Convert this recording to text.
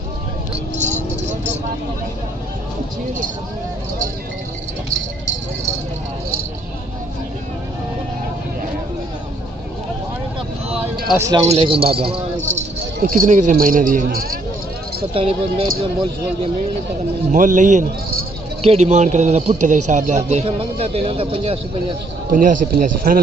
अस्सलाम वालेकुम बाबा, ये कितने कितने महीने दिए ने? पता नहीं, पर मैं तो मोल छोड़ दिया, मैंने नहीं पता। मैं मोल नहीं है ना? क्या डिमांड करना? पुट्ठे का हिसाब दस दे। मंगता ते ना 85 85। 85 85 फाइनल।